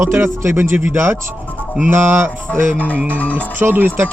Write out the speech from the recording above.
O, teraz tutaj będzie widać. Z przodu jest taki